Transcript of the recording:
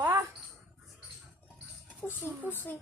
Pusi, pusi.